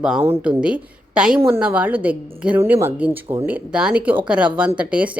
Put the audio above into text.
బాగుంటుంది. టైం ఉన్న వాళ్ళు దగ్గరుండి మగ్గించుకోండి. దానికి ఒక రవ్వంత టేస్ట్.